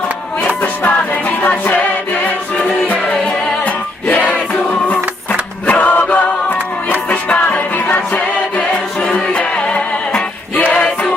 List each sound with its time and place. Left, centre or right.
0.6 s music: left
2.8 s music: left
5.6 s choir: left
7.1 s music: left